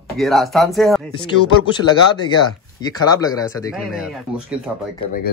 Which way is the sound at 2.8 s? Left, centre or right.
Centre.